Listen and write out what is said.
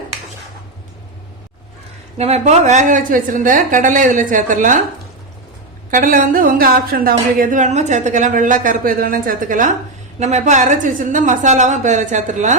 நம்ம இப்போ வேக வச்சு வச்சிருந்த கடலை இதில் சேர்த்துடலாம். கடலை வந்து உங்கள் ஆப்ஷன் தான், உங்களுக்கு எது வேணுமோ சேர்த்துக்கலாம். வெள்ளை கருப்பு எது வேணாலும் சேர்த்துக்கலாம். நம்ம இப்போ அரைச்சி வச்சிருந்த மசாலாவும் இப்போ இதில் சேர்த்துடலாம்.